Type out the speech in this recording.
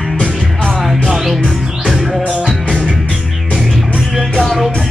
I ain't got no reason, baby. We ain't got no